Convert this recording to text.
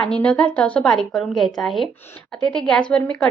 पाणी न घालता असं बारीक करून घ्यायचं आहे. आता इथे गॅसवर मी.